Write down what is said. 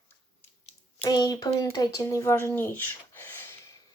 I pamiętajcie, najważniejsze.